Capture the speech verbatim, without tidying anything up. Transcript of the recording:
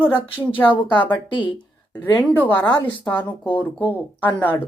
రక్షించావు కాబట్టి రెండు వరాలిస్తాను, కోరుకో అన్నాడు.